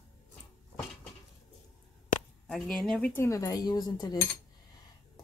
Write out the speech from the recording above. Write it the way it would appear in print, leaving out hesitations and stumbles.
Again, everything that I use into this